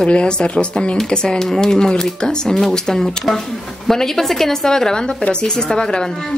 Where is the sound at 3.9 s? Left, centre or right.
Centre.